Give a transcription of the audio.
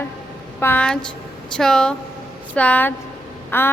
5, 6, 7, 8.